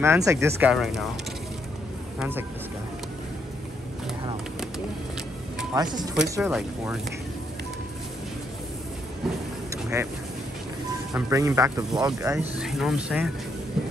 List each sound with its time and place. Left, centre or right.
0.0 s speech: centre
2.1 s speech: centre
5.8 s speech: centre
9.9 s speech: centre
11.1 s speech: centre